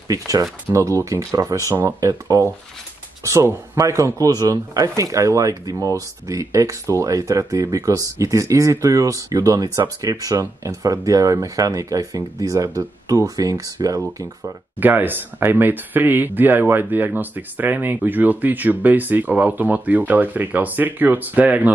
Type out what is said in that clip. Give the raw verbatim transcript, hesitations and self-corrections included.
Picture not looking professional at all. So, my conclusion, I think I like the most the xTool A thirty because it is easy to use, you don't need subscription, and for D I Y mechanic I think these are the two things you are looking for. Guys, I made free D I Y diagnostics training which will teach you basic of automotive electrical circuits, diagnose